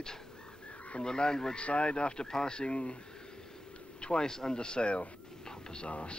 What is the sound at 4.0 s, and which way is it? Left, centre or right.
Speech, left.